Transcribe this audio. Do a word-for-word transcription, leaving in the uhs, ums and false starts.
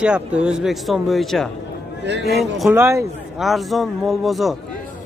Deyapti O'zbekiston bo'yicha. Eng qulay, arzon mol bozor.